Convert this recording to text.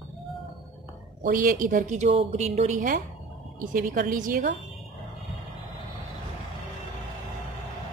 और ये इधर की जो ग्रीन डोरी है इसे भी कर लीजिएगा।